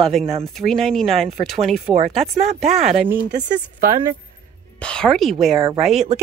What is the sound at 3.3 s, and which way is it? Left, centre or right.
Speech, right.